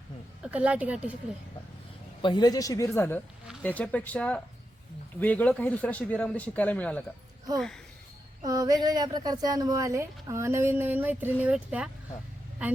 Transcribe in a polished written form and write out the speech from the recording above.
लाठीकाठी शिकले. पहिलं जे शिबिर झालं त्याच्यापेक्षा वेगळं काही दुसऱ्या शिबिरामध्ये शिकायला मिळालं का? हो, वेगवेगळ्या प्रकारचे अनुभव आले, नवीन नवीन मैत्रिणी भेटल्या.